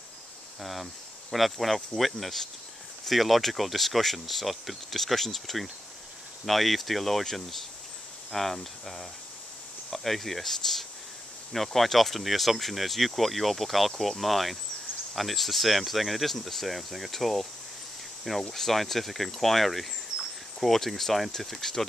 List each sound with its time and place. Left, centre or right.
0.6 s speech: centre
18.5 s speech: centre